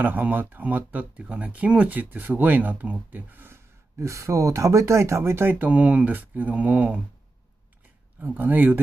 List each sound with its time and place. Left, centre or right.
0.0 s speech: right
8.2 s speech: right